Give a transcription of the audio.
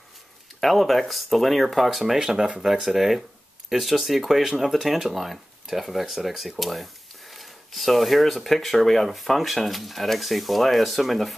L of x, the linear approximation of f of x at a, is just the equation of the tangent line to f of x at x equal a. So here's a picture. We have a function at x equal a, assuming the